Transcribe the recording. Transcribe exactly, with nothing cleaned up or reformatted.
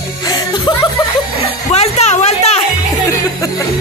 Vuelta, vuelta.